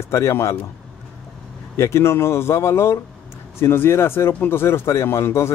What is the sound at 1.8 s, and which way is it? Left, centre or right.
Speech, left.